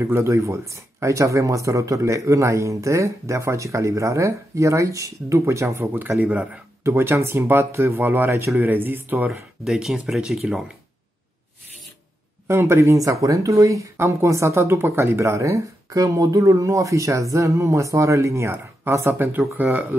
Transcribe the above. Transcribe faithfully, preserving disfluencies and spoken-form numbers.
doi volți. Aici avem măsurătorile înainte de a face calibrare, iar aici după ce am făcut calibrarea, după ce am schimbat valoarea acelui rezistor de cincisprezece kiloohmi. În privința curentului, am constatat după calibrare că modulul nu afișează, nu măsoară liniar. Asta pentru că